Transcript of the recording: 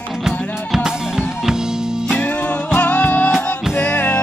You are the